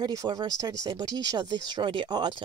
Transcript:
34 verse 30 said, but he shall destroy the altar.